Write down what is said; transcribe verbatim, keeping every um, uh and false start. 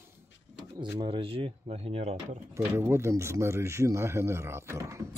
З мережі на генератор. Переводимо з мережі на генератор.